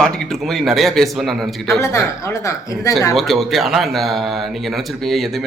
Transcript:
ஆட்டிக்கிட்டு இருக்கும்போது நீ நிறைய பேசுவேன்னு நான் நினைச்சுக்கிட்டே இருந்தேன். அவ்வளவுதான், அவ்வளவுதான். இதுதான். சரி, ஓகே ஓகே. ஆனா நீங்க நினைச்சிருப்பீங்க எதுவுமே.